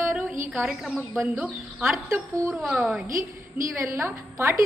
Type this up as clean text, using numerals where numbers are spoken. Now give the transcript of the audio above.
ಈ ಕಾರ್ಯಕ್ರಮಕ್ಕೆ ಬಂದು ಅರ್ಥಪೂರ್ವವಾಗಿ ನೀವೆಲ್ಲ.